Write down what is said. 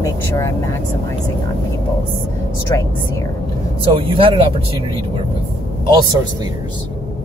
Make sure I'm maximizing on people's strengths here. So you've had an opportunity to work with all sorts of leaders.